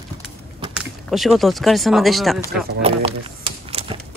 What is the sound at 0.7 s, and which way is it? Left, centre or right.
Speech, centre.